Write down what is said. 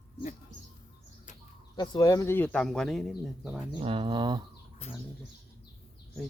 เนี่ย ก็สวยมันจะอยู่ต่ำกว่านี้นิดนึงประมาณนี้ อ๋อ ประมาณนี้เลย